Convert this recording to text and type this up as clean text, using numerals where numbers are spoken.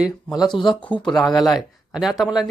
मला तुझा खूप राग आलाय आणि आता मला.